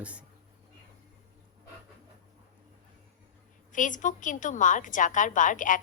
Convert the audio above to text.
Facebook কিন্তু mark Zuckerberg.